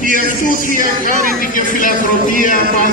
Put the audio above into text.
Η αυτού Θεία χάριτη και φιλανθρωπία.